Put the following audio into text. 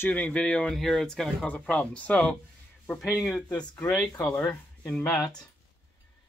Shooting video in here, it's going to cause a problem. So we're painting it this gray color in matte.